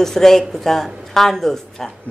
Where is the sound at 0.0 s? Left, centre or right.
Centre.